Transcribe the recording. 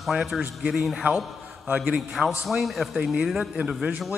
Planters getting help, getting counseling if they needed it individually.